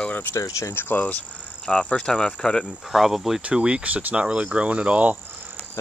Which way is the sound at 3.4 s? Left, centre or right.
Right.